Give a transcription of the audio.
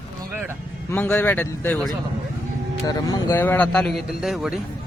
मंगळवेढा. मंगळवेढ्यातील दहिवडी. तर मंगळवेढा तालुक्यातील दहिवडी.